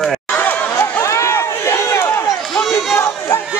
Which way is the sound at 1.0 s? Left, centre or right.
Left.